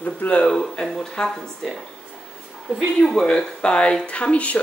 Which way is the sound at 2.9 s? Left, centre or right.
Centre.